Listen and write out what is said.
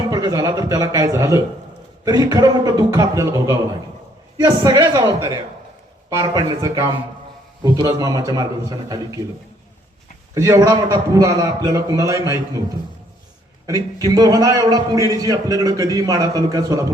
संपर्क झाला तर त्याला काय झालं तर ही खरं मोठं दुःख आपल्याला भोगावं लागेल. या सगळ्या जबाबदाऱ्या पार पाडण्याचं काम ऋतुराज मामाच्या मार्गदर्शनाखाली केलं. म्हणजे एवढा मोठा पूर आला, आपल्याला कुणालाही माहित नव्हतं आणि किंबहुना एवढा पूर येण्याची आपल्याकडे कधी माढा तालुक्यात, सोलापूर.